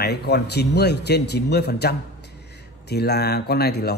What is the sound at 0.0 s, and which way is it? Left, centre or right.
Speech, left.